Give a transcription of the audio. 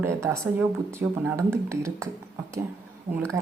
தசையோ புத்தியோ இப்போ நடந்துக்கிட்டு இருக்குது. ஓகே, உங்களுக்கு.